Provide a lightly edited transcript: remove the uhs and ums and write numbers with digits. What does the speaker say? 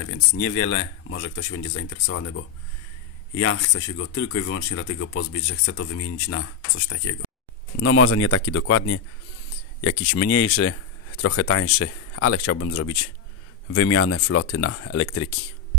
Więc niewiele, może ktoś będzie zainteresowany, bo ja chcę się go tylko i wyłącznie dlatego pozbyć, że chcę to wymienić na coś takiego. No może nie taki dokładnie, jakiś mniejszy, trochę tańszy, ale chciałbym zrobić wymianę floty na elektryki.